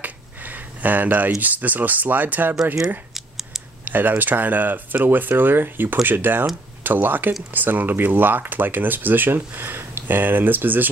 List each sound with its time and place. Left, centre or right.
0.0 s a sound: right
1.4 s speech: right
3.2 s scissors: centre
3.8 s speech: right